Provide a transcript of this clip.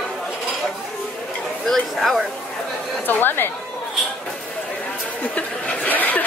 Really sour. It's a lemon.